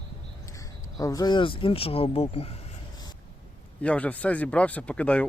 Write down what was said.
А вже я з іншого боку. Я вже все зібрався, покидаю.